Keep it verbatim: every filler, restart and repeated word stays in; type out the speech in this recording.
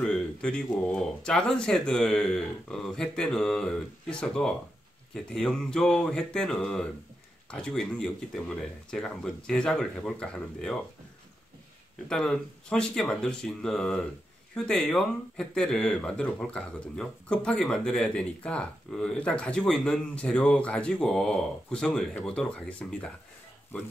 드리고 작은 새들 어, 횟대는 있어도 이렇게 대형조 횟대는 가지고 있는 게 없기 때문에 제가 한번 제작을 해볼까 하는데요. 일단은 손쉽게 만들 수 있는 휴대용 횟대를 만들어 볼까 하거든요. 급하게 만들어야 되니까 어, 일단 가지고 있는 재료 가지고 구성을 해보도록 하겠습니다. 먼저